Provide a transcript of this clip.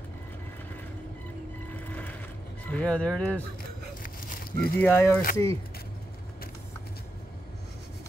So yeah, there it is. UDIRC.